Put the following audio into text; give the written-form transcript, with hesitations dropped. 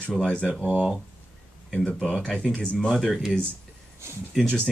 Sexualized at all in the book. I think his mother is interesting.